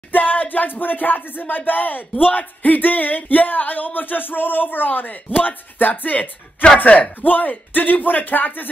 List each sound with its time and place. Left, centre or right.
0.1 s music: left
1.7 s speech: left